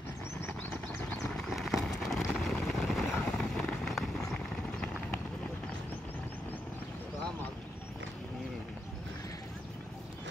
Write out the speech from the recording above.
(no speech)